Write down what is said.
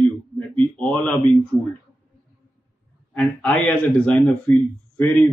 You that we all are being fooled. And I, as a designer, feel very,